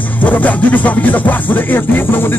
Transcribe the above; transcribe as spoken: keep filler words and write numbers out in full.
What about you can find me in the box with an M D blowing.